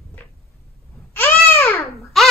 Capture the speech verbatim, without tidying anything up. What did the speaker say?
M.